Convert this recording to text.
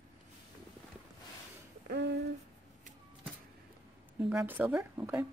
You grab silver? Okay.